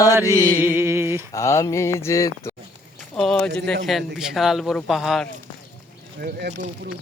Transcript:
আমি যে ও যে দেখেন বিশাল বড় পাহাড়।